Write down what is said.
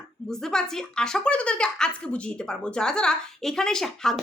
বুঝতে পারছি, আশা করি তোদেরকে আজকে বুঝিয়ে দিতে পারবো। যারা যারা এখানে এসে হাত।